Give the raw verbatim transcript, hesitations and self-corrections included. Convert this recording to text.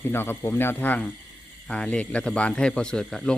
พี่น้องครับผมแนวทาง อ่าเลขรัฐบาลไทยพอเสิร์ตก็ลง